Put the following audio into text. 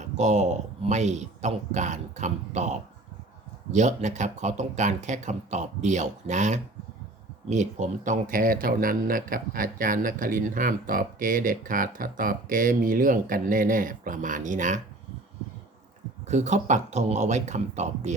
ก็ไม่ต้องการคำตอบ เยอะนะครับ เขาต้องการแค่คำตอบเดียวนะ มีดผมต้องแท้เท่านั้นนะครับ อาจารย์นครินทร์ห้ามตอบเก๊เด็ดขาด ถ้าตอบเก๊มีเรื่องกันแน่ ๆ ประมาณนี้นะ คือเขาปักธงเอาไว้คำตอบเดียว